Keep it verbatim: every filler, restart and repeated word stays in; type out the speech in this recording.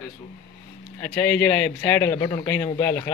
अच्छा, ये जेड़ा साइड वाला बटन कहीं दा मोबाइल।